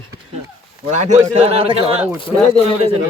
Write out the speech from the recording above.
ওরা না থাকলে ওটা উঠতো না।